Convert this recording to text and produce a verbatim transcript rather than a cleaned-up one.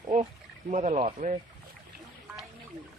โอ้มาตลอดเว้ย ไม้ไม่อยู่